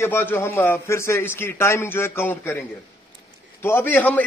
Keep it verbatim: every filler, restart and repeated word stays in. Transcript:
के बाद जो हम फिर से इसकी टाइमिंग जो है काउंट करेंगे। तो अभी हम।